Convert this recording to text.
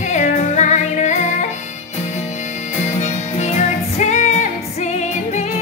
Carolina, you're tempting me.